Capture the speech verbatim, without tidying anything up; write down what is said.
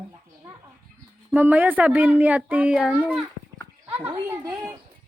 Mamaya sabihin ni ate, ano. Uy, hindi.